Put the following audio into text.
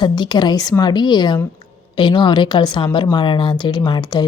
ಸದ್ಯಕ್ಕೆ ರೈಸ್ ಮಾಡಿ ಏನೋ ಅವರೆಕಾಳು ಸಾಂಬಾರು ಮಾಡೋಣ ಅಂತೇಳಿ ಮಾಡ್ತಾ.